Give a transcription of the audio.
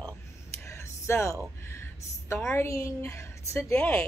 So starting today,